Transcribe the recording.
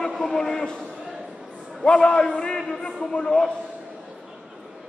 بكم اليسر ولا يريد بكم العسر.